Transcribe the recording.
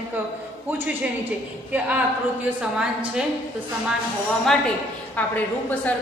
પૂછ્યું છે નીચે કે આ આકૃતિઓ સમાન છે, તો સમાન હોવા માટે આપણે રૂપ.